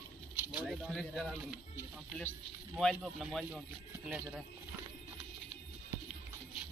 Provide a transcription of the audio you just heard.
Flash जला लूँ। Flash mobile दो, अपना मोबाइल दो, फ्लैश रहा।